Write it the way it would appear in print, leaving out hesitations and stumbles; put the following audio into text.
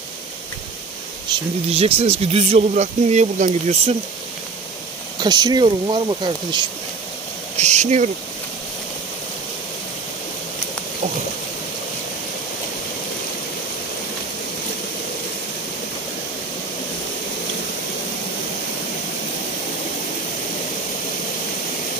Şimdi diyeceksiniz ki düz yolu bıraktın, niye buradan gidiyorsun? Kaşınıyorum, var mı kardeşim? Kaşınıyorum. Oh.